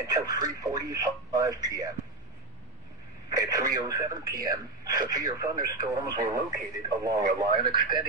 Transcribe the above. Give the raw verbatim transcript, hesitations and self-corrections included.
Until three forty-five p m At three oh seven p m, severe thunderstorms were located along a line extending.